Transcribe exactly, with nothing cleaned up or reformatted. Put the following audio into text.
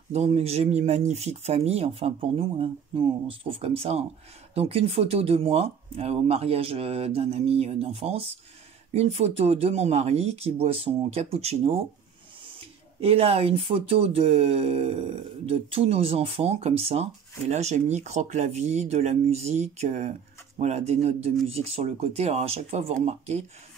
Donc j'ai mis magnifique famille, enfin pour nous, hein, nous on se trouve comme ça. Hein. Donc une photo de moi euh, au mariage d'un ami d'enfance, une photo de mon mari qui boit son cappuccino, et là une photo de, de tous nos enfants comme ça. Et là j'ai mis croque la vie, de la musique, euh, voilà, des notes de musique sur le côté. Alors à chaque fois vous remarquez,